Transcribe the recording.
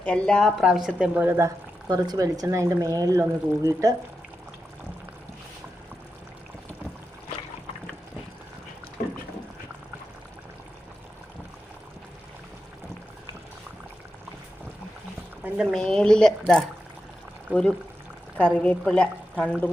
എല്ലാ പ്രാവശ്യത്തെയും പോലെ ദാ കുറച്ച് വെളിച്ചെണ്ണ അതിന്റെ മേളിലൊന്ന് തൂകിയിട്ട് അതിന്റെ മേളിൽ ദാ ഒരു കറിവേപ്പില തണ്ടും.